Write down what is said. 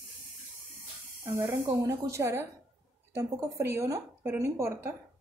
Agarran con una cuchara. Está un poco frío, ¿no? Pero no importa.